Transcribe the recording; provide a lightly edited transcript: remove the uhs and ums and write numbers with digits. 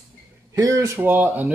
Here's what a